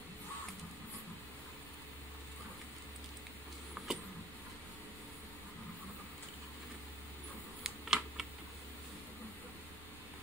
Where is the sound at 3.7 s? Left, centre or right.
Centre.